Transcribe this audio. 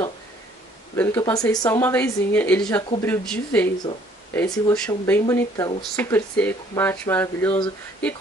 Vendo que eu passei só uma vezinha, ele já cobriu de vez, ó. É esse roxão bem bonitão, super seco, mate maravilhoso. E